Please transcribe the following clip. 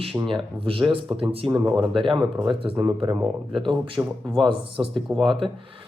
Вже з потенційними орендарями, провести з ними перемовини. Для того, щоб вас состикувати.